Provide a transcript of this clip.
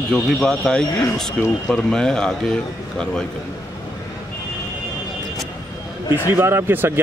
जो भी बात आएगी उसके ऊपर मैं आगे कार्रवाई करूँगा। पिछली बार आपके संज्ञान।